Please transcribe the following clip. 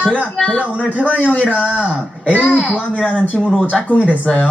제가 오늘 태관이 형이랑 애인 구함이라는 팀으로 짝꿍이 됐어요.